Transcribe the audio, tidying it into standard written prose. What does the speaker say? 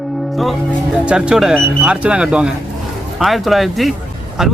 So இந்த சர்ச்சோட arch தான் கட்டுவாங்க. 1960.